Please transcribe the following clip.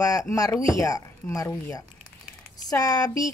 Maruya. Maruya. Sa